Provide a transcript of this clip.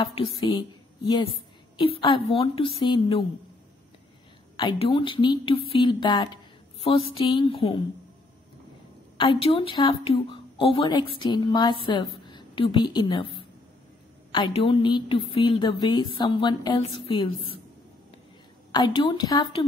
Have to say yes if I want to say no. I don't need to feel bad for staying home. I don't have to overextend myself to be enough. I don't need to feel the way someone else feels. I don't have to